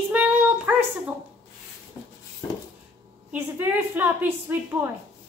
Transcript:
He's my little Percival. He's a very floppy, sweet boy.